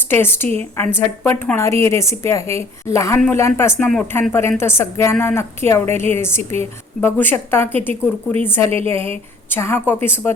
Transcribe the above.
Tasty आणि झटपट होणारी ही रेसिपी आहे. लहान मुलांपासून मोठ्यांपर्यंत सगळ्यांना नक्की आवडेल ही रेसिपी. बघू शकता किती कुरकुरीत झालेली आहे. चहा कॉफीसोबत.